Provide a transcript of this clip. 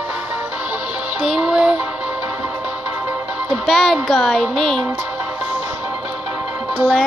They were the bad guy named Glenn.